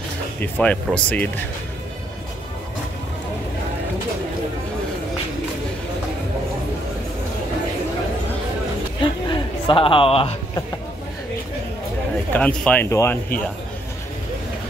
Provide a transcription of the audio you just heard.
Before I proceed. Sawa. I can't find one here.